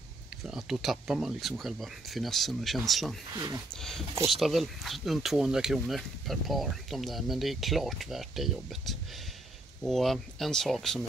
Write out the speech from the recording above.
För att då tappar man liksom själva finessen och känslan. Det kostar väl runt 200 kronor per par de där, men det är klart värt det jobbet. Och en sak som